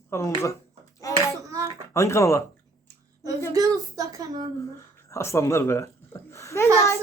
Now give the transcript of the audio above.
Kanalımıza. Evet. Olsunlar. Hangi kanala? Özgür Usta kanalına. Aslanlar be. Ve like.